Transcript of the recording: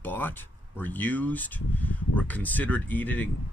Bought or used or considered eating.